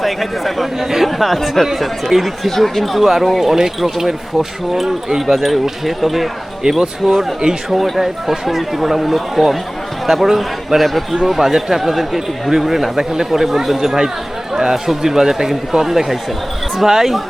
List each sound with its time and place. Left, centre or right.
0.0 s speech: centre
2.6 s speech: centre
5.2 s speech: centre
6.6 s speech: centre